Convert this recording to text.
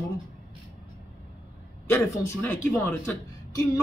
Il y a des fonctionnaires qui vont en retraite, qui n'ont